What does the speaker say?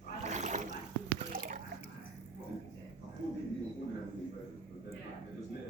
I don't like I thought people before they were versions, but they're just.